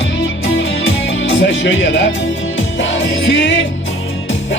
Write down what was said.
Все, що є, да? Фі.